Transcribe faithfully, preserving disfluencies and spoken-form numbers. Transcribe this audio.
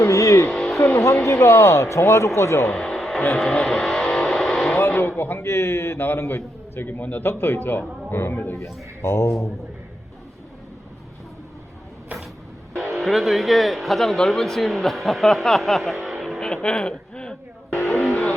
이 큰 환기가 정화조 거죠? 네, 정화조. 정화조 그 환기 나가는 거 저기 뭐냐 덕트 있죠? 그겁니다 이게. 어우. 그래도 이게 가장 넓은 층입니다.